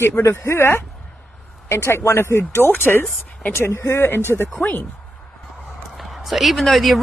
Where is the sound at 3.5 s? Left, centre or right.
Left.